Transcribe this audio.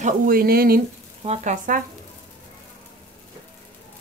Ha u weyneynin, waa kaasaa.